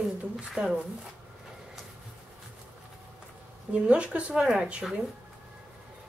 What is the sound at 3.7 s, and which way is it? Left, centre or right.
Speech, centre.